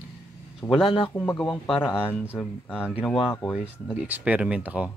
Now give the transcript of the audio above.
So wala na akong magawang paraan. So ang ginawa ko is nag-experiment ako.